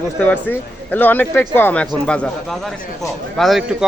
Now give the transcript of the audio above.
বুঝতে পারছি। তাহলে অনেকটাই কম এখন বাজার। বাজার একটু কম। বাজার একটু কম।